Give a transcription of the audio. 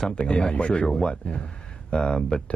Something. I'm not quite sure what. Yeah. But.